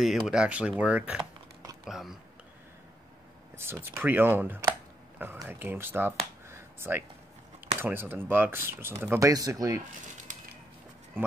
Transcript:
It would actually work. So it's pre-owned at GameStop. It's like 20 something bucks or something. But basically,